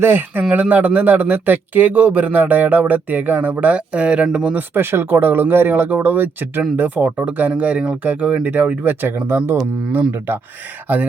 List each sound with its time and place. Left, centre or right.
0.0 s speech: right
4.5 s speech: right